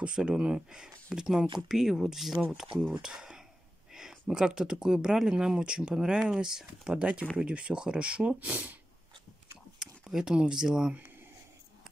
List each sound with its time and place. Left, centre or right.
0.0 s speech: centre
9.8 s speech: centre